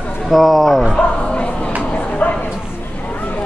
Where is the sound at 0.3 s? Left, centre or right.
Centre.